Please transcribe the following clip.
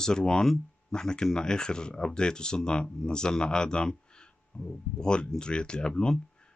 1. نحن كنا آخر update وصلنا نزلنا آدم وهول ال entry ات اللي قبلهم.